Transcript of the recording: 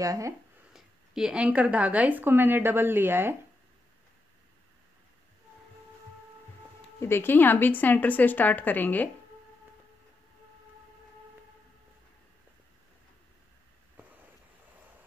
है। ये एंकर धागा, इसको मैंने डबल लिया है। ये देखिए यहाँ बीच सेंटर से स्टार्ट करेंगे।